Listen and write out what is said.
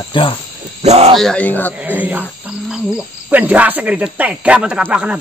Ada. Saya ingat. Iya, tenang yo. Kowe ndase kene tega apa tekapaken.